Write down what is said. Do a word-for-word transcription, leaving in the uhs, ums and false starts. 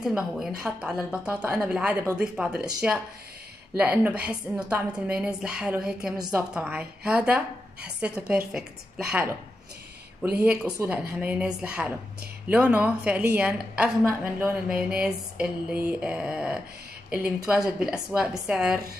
مثل ما هو ينحط على البطاطا. أنا بالعادة بضيف بعض الأشياء لأنه بحس انه طعمة المايونيز لحاله هيك مش ظابطة معي، هذا حسيته perfect لحاله، واللي هيك أصولها انها مايونيز لحاله. لونه فعليا اغمق من لون المايونيز اللي آه اللي متواجد بالأسواق بسعر.